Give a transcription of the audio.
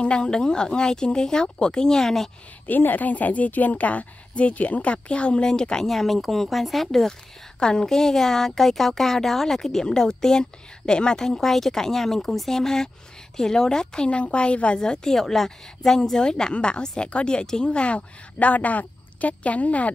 Đang đứng ở ngay trên cái góc của cái nhà này. Tí nữa Thanh sẽ di chuyển cặp cái hông lên cho cả nhà mình cùng quan sát được. Còn cái cây cao cao đó là cái điểm đầu tiên để mà Thanh quay cho cả nhà mình cùng xem ha. Thì lô đất Thanh đang quay và giới thiệu là ranh giới đảm bảo sẽ có địa chính vào, đo đạc chắc chắn là.